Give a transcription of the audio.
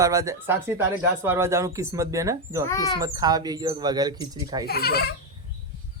સાક્ષી, તારે ઘાસ વારવા જવાનું. કિસ્મત બેન, જો કિસ્મત ખાવા બે ગયો, વઘારે ખીચડી ખાઈ છે જો.